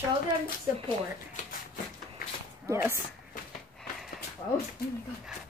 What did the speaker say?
Show them support. Yes. Oh my God.